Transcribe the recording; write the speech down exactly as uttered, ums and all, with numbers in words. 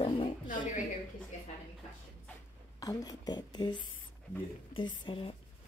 So much. And I'll be right here in case you guys have any questions. I like that this Yeah. this setup.